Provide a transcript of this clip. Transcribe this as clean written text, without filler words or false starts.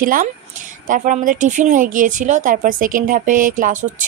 তারপর আমাদের টিফিন হয়ে গিয়েছিল। তারপর সেকেন্ড হাফে ক্লাস হচ্ছে।